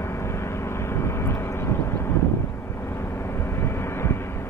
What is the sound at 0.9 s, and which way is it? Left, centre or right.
Vehicle, left.